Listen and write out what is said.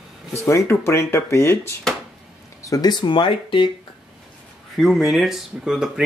It's going to print a page. So this might take few minutes because the